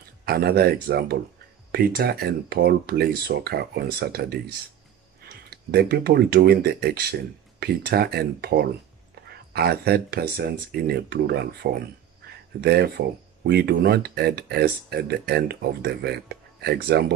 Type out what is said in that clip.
Another example, Peter and Paul play soccer on Saturdays. The people doing the action, Peter and Paul, are third persons in a plural form. Therefore, we do not add s at the end of the verb. Example.